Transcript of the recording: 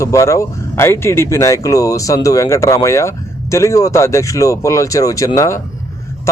Subbarao, ITDP నాయకులు సందు వెంకటరామయ్య, తెలుగు యువత అధ్యక్షులు పుల్లల చెరువు చిన్న,